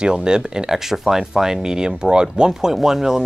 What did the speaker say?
Steel nib in extra fine, fine, medium, broad, 1.1 mm.